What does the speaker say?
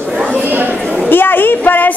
E aí parece